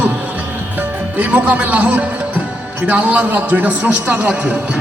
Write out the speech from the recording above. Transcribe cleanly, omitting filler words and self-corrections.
এই মোকামে লাহুত, এটা আল্লাহর রাজ্য, এটা স্রষ্টার রাজ্য।